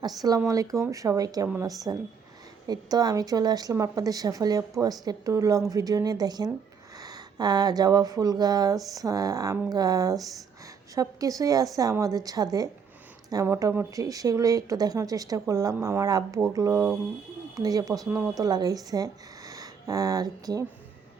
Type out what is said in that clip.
আসসালামু আলাইকুম, সবাই কেমন আছেন? এই তো আমি চলে আসলাম আপনাদের শেফালি আপু। আজকে একটু লং ভিডিও নিয়ে দেখেন। জবা ফুল গাছ, আম গাছ সব কিছুই আছে আমাদের ছাদে মোটামুটি, সেগুলোই একটু দেখানোর চেষ্টা করলাম। আমার আব্বু ওগুলো নিজের পছন্দ মতো লাগাইছে আর কি।